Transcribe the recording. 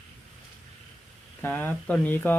ครับต้นนี้ก็